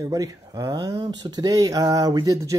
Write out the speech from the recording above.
Everybody, so today we did the